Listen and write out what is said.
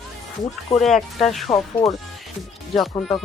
হুট করে একটা সফর যখন তখন।